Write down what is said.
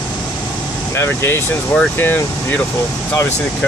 Navigation's working, beautiful. It's obviously the